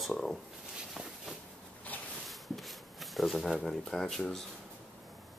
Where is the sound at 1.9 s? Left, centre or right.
Left.